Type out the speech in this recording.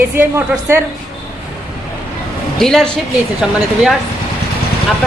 ACI মোটরসের dealership নিয়েছে। সম্মানিত viewers, আপনারা।